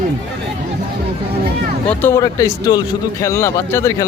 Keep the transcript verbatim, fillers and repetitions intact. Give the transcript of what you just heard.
কত বড় একটা স্টল, শুধু খেলনা, বাচ্চাদের খেলনা।